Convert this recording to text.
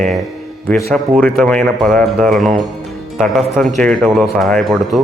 విషపూరితమైన పదార్థాలను తటస్థం చేయటంలో సహాయపడుతూ.